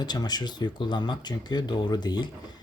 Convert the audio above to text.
Çamaşır suyu kullanmak çünkü doğru değil.